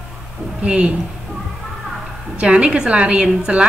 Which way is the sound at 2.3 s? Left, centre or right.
Right.